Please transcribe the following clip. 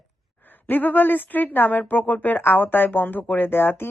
Liveable street নামের প্রকল্পের আওতায় বন্ধ করে দেয়া।